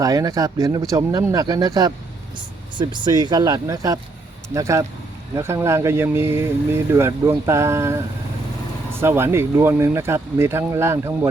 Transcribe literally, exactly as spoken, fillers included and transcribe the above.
นะครับเดี๋ยวท่านผู้ชมน้ำหนักกันนะครับ สิบสี่กะรัตนะครับ นะครับ แล้วข้างล่างก็ยังมีมีเดือดดวงตา สวรรค์อีกดวงหนึ่งนะครับ มีทั้งล่างทั้งบน